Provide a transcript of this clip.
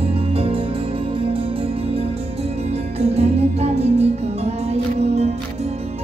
Kochany panie Mikołaju.